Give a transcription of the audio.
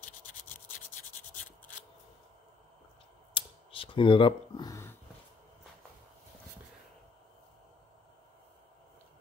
Just clean it up.